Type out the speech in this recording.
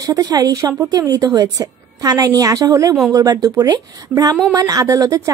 সাথে শারীরিক সম্পর্কে মিলিত হয়েছে। থানায় নিয়ে আসা হলে মঙ্গলবার দুপুরে ভ্রাম্যমাণ আদালতে।